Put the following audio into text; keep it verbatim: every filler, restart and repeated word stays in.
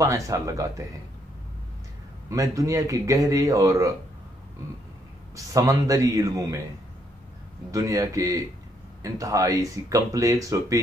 पाँच साल लगाते हैं। मैं दुनिया के गहरे और समंदरी इल्मों में, दुनिया के इंतहाई सी कम्प्लेक्स और।